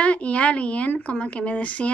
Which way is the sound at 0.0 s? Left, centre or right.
Left.